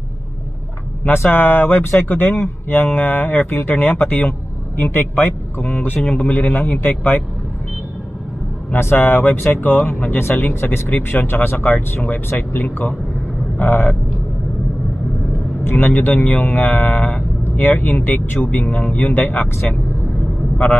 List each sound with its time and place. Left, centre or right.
1.1 s speech: left
8.7 s speech: left
15.6 s speech: left